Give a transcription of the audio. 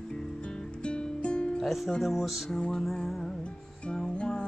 I thought there was someone else, someone.